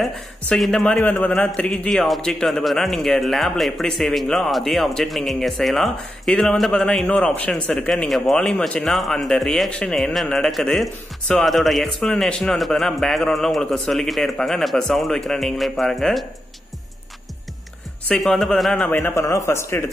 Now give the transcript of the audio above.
So இந்த மாதிரி வந்து பார்த்தீங்கன்னா 3D object வந்து பார்த்தீங்கன்னா நீங்கள் லேபில் எப்படி செய்வீங்களோ அதே ஆப்ஜெக்ட் நீங்கள் இங்கே செய்யலாம். இதில் வந்து பார்த்தீங்கன்னா இன்னொரு ஆப்ஷன்ஸ் இருக்குது. நீங்கள் வால்யூம் வச்சுன்னா அந்த ரியாக்ஷன் என்ன நடக்குது, ஸோ அதோட எக்ஸ்பிளனேஷன் வந்து பார்த்தீங்கன்னா பேக்ரவுண்டில் உங்களுக்கு சொல்லிக்கிட்டே இருப்பாங்க. நான் இப்போ சவுண்ட் வைக்கிறேன், நீங்களே பாருங்கள். ஸோ இப்போ வந்து பார்த்தீங்கன்னா நம்ம என்ன பண்ணணும், ஃபர்ஸ்ட் எடுத்து